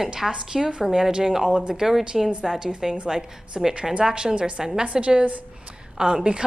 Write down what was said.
Task queue for managing all of the Goroutines that do things like submit transactions or send messages. Because